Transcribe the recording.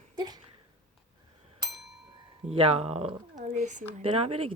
Dur. Ya. Alıyorsun. Berabere.